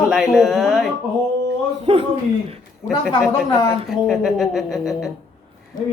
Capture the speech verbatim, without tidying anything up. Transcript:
อะไรเลย โอ้โหกูก็มีกูนั่งฟังมาต้องนานโธ่ ไม่มี